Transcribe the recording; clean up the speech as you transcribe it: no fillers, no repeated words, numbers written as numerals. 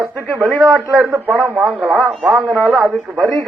ட்ரஸ்டுக்கு வெளிநாட்டுல இருந்து பணம் வாங்கலாம், வாங்கினாலும் அதுக்கு வரி.